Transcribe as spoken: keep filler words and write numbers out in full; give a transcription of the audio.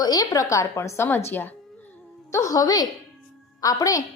તો એ પ્રકાર પણ સમજ્યા. તો હવે આપણે.